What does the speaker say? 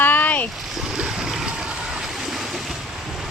ย